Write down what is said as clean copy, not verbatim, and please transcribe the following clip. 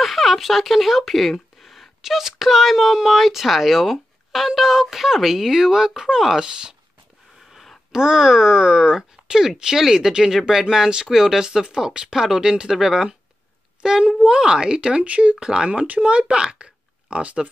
Perhaps I can help you. Just climb on my tail and I'll carry you across. Brrr! Too chilly, the gingerbread man squealed as the fox paddled into the river. Then why don't you climb onto my back? Asked the